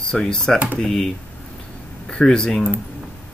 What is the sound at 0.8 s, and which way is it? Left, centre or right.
Speech, centre.